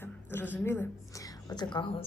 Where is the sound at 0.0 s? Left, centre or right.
Centre.